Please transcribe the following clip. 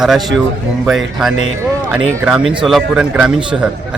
धाराशिव, मुंबई, ठाणे आणि ग्रामीण सोलापूर आणि ग्रामीण शहर.